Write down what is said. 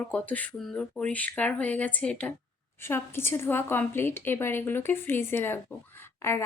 কত সুন্দর পরিষ্কার হয়ে গেছে এটা। সব কিছু ধোয়া কমপ্লিট। এবার এগুলোকে ফ্রিজে রাখবো। আর।